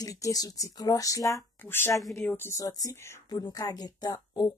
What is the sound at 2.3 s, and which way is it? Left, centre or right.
Speech, left.